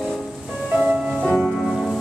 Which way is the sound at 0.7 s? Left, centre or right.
Centre.